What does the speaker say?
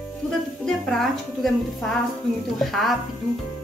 Tudo é prático, tudo é muito fácil, tudo muito rápido.